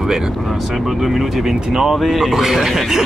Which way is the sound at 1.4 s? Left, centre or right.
Centre.